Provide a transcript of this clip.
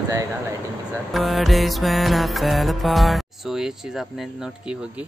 जाएगा लाइटिंग के साथ। Were days when I fell apart. सो ये चीज़ आपने नोट की होगी।